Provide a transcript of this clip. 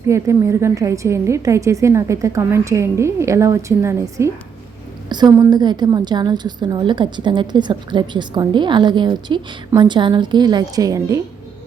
అయితే మీరు కానీ ట్రై చేయండి. ట్రై చేసి నాకైతే కామెంట్ చేయండి ఎలా వచ్చిందనేసి. సో ముందుగా అయితే మన ఛానల్ చూస్తున్న వాళ్ళు ఖచ్చితంగా అయితే సబ్స్క్రైబ్ చేసుకోండి. అలాగే వచ్చి మన ఛానల్కి లైక్ చేయండి.